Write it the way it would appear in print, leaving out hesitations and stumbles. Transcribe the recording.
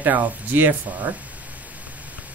Of GFR.